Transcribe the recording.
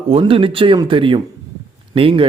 ஒன்று நிச்சயம் தெரியும், நீங்கள்.